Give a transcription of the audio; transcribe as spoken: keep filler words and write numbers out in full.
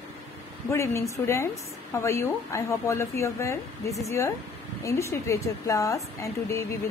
Good evening, students. How are you? I hope all of you are well. This is your English literature class and today we will